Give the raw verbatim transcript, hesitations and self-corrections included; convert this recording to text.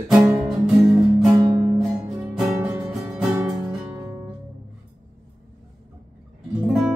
(no speech)